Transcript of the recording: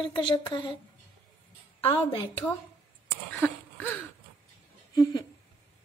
कर रखा है। आओ बैठो।